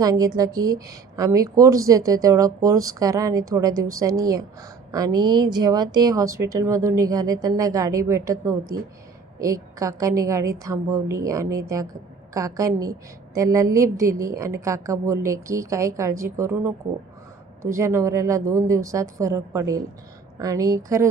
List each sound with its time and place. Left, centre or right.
0.0 s a woman's voice: centre